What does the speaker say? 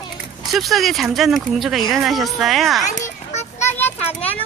숲속에 잠자는 공주가 일어나셨어요. 아니, 숲속에 잠자는.